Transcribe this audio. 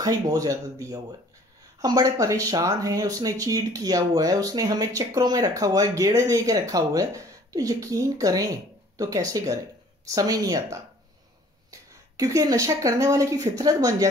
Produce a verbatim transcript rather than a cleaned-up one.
ही बहुत ज़्यादा दिया हुआ है। हम बड़े परेशान हैं, उसने चीट किया हुआ है, उसने हमें चक्करों में रखा हुआ है, गेड़े दे के रखा हुआ है। तो यकीन करें तो कैसे करें, समझ नहीं आता, क्योंकि नशा करने वाले की फितरत बन जाती।